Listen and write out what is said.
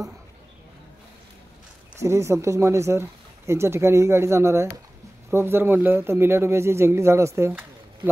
श्री संतोष माने सर यांच्या ठिकाणी ही गाडी जाणार आहे. रोप जर म्हटलं तर मिल्याडुब्याचे जंगली झाड असतं.